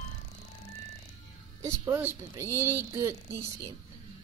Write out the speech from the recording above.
This brawler is really good this game.